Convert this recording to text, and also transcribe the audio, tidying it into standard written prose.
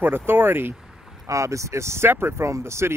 Port Authority is separate from the city.